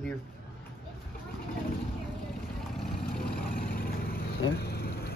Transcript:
Here. There.